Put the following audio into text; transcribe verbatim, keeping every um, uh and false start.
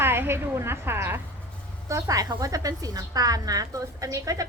ายให้ดูนะคะ ตัวสายเขาก็จะเป็นสีน้ำตาลนะ ตัวอันนี้ก็จะ